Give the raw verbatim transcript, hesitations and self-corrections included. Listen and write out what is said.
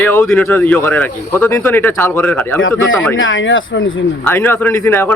ও দিনের ইয়ে করে রাখি কতদিন তো এটা চাল করে রাখি, আমি তো ধরতাম পারি না। আইনের আশ্রয় নিছেন না? আইনের আশ্রয় নিছি না এখন।